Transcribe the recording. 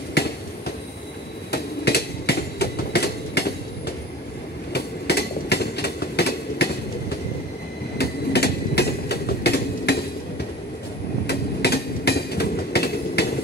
(no speech)